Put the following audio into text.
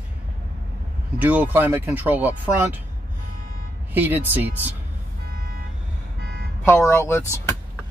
Dual climate control up front, heated seats, power outlets.